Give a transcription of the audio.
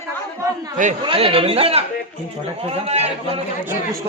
Hey, hey, Govinda.